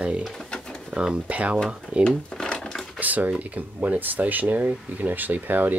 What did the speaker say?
A power in, so you can, when it's stationary, you can actually power it